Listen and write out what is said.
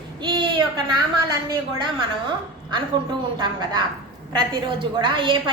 ఈ యొక్క నామాలన్నీ కూడా మనము అనుకుంటూ ఉంటాం కదా ప్రతిరోజు కూడా. ఏ